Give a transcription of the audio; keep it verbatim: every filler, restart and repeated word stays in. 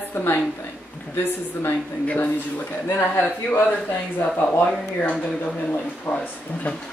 That's the main thing. Okay. This is the main thing that I need you to look at. And then I had a few other things that I thought while you're here, I'm gonna go ahead and let you price them. Okay.